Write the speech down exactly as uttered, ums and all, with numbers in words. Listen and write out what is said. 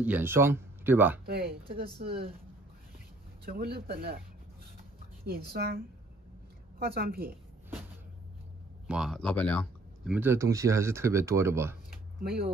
眼霜，对吧？对，这个是全部日本的眼霜、化妆品。哇，老板娘，你们这东西还是特别多的吧？没有。